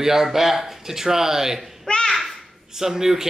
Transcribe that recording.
We are back to try some new